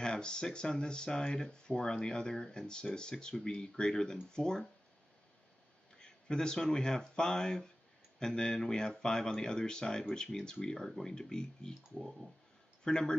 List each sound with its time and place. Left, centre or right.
0.0 s speech: left
5.9 s speech: centre
12.0 s speech: centre
12.8 s speech: centre